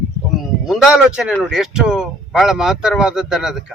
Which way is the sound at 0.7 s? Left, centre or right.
Centre.